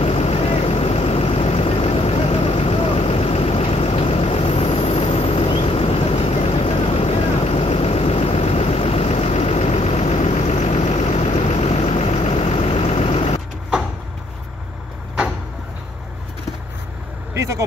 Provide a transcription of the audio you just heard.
Listo.